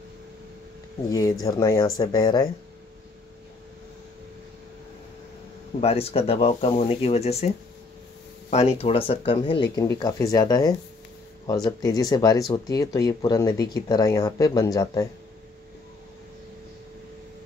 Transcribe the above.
ये झरना यहाँ से बह रहा है। बारिश का दबाव कम होने की वजह से पानी थोड़ा सा कम है, लेकिन भी काफ़ी ज़्यादा है। और जब तेज़ी से बारिश होती है तो ये पूरा नदी की तरह यहाँ पे बन जाता है।